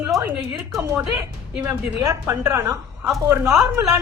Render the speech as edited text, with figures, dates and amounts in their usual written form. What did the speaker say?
இங்க இருக்கும் போதே இவன் இப்படி ரியாக்ட் பண்றானா, அப்போ ஒரு நார்மலான.